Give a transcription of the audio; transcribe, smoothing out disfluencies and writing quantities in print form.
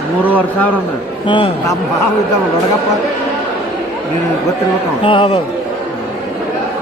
3,500 ಅಂದ್ರೆ. ನಮ್ಮ ಮಾವ ಇದ್ದಾವ ದೊಡ್ಡಗಪ್ಪ, ನೀನು ಗೊತ್ತಿರ್ಬೇಕು ಅವ್ನು. ಹಾಂ, ಹೌದೌದು.